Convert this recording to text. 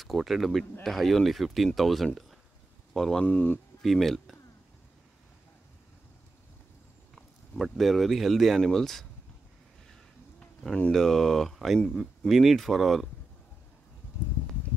Quoted a bit high, only 15,000 for one female. But they are very healthy animals, and we need for our